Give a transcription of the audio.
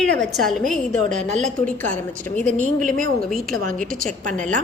வச்சாலுமே இதோட நல்லா துடிக்க ஆரம்பிச்சிடும். இதை நீங்களுமே உங்கள் வீட்டில் வாங்கிட்டு செக் பண்ணலாம்.